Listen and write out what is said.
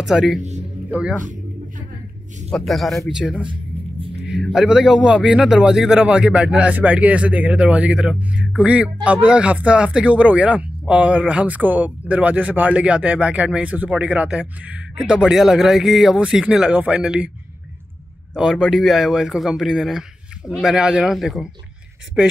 सारी क्या हो गया, पत्ता खा रहा है पीछे ना। अरे पता क्या हुआ, अभी ना दरवाजे की तरफ आके बैठना, ऐसे बैठ के ऐसे देख रहे हैं दरवाजे की तरफ, क्योंकि अब तक हफ्ते के ऊपर हो गया ना, और हम उसको दरवाजे से बाहर लेके आते हैं, बैक हैंड में ही सुसु पॉटी कराते हैं। कितना बढ़िया लग रहा है कि अब वो सीखने लगा फाइनली। और बड़ी भी आया हुआ है इसको कंपनी देने। मैंने आज ना देखो।